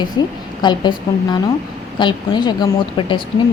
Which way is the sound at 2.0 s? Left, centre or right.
Centre.